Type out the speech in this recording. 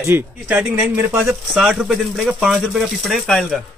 जी। Starting range मेरे पास है 60 रुपए दिन पड़ेगा, 5 रुपए का पीस पड़ेगा कायल का।